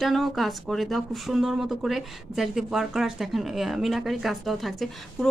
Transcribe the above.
কাজ করে দেওয়া খুব সুন্দর মতো করে জারিতে ওয়ার্ক করা। দেখেন মিনাকারি কাজটাও থাকছে। পুরো।